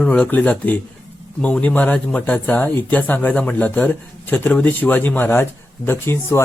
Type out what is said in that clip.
ओळखले जाते. मौनी महाराज मठाचा इतिहास सांगायचा म्हटला तर छत्रपती शिवाजी महाराज दक्षिण.